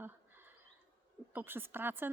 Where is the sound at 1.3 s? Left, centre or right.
Right.